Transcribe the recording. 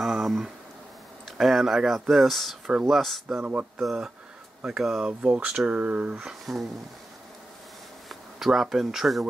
And I got this for less than what the, like a Volkster drop-in trigger